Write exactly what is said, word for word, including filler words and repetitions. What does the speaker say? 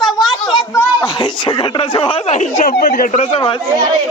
वास येतोय. आयुष्य गटराचा वास, आई शपथ, गटराचा वास.